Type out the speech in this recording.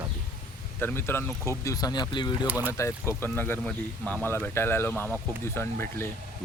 तर मित्रांनो, खूप दिवसांनी आपले व्हिडिओ बनत आहेत कोकण नगरमध्ये. मामाला भेटायला आलो, मामा खूप दिवसांनी भेटले.